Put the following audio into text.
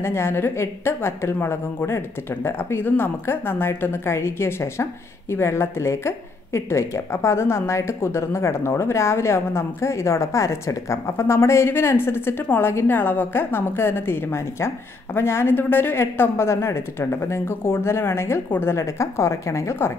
ഞാനൊരു 8 വറ്റൽമുളകും കൂടെ എടുത്തിട്ടുണ്ട്. അപ്പോൾ ഇതും നമുക്ക് നന്നായിട്ടൊന്ന് കഴുകിയ ശേഷം ഈ വെള്ളത്തിലേക്ക് ഇട്ട് വയ്ക്കാം. അപ്പോൾ അത് നന്നായിട്ട് കുതിർന്ന് കിടന്നോളും. രാവിലെ ആകുമ്പോൾ നമുക്ക് ഇതോടൊപ്പം അരച്ചെടുക്കാം. അപ്പം നമ്മുടെ എരിവിനനുസരിച്ചിട്ട് മുളകിന്റെ അളവൊക്കെ നമുക്ക് തന്നെ തീരുമാനിക്കാം. അപ്പോൾ ഞാനിതിവിടെ ഒരു 8-9 എണ്ണം എടുത്തിട്ടുണ്ട്. അപ്പോൾ നിങ്ങൾക്ക് കൂടുതൽ വേണമെങ്കിൽ കൂടുതലെടുക്കാം, കുറയ്ക്കണമെങ്കിൽ കുറയ്ക്കാം.